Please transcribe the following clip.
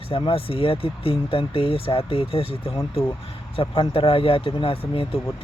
samasīladiṭṭhiṃ, tantejasā te jayasiddhi hotu, sabbantarāyā ca vināsamentu. บทท